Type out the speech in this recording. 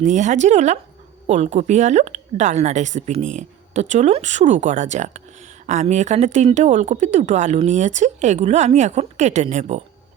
নিয়ে হাজির হলাম ওলকপি আলুর ডালনা রেসিপি নিয়ে। তো চলুন শুরু করা যাক। আমি এখানে 3টে ওলকপি 2টো আলু নিয়েছি, এগুলো আমি এখন কেটে নেব।